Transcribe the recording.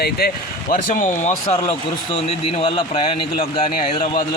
అయితే వర్షము మోస్తారులో కురుస్తుంది. దీనివల్ల ప్రయాణికులకు కానీ హైదరాబాద్లో.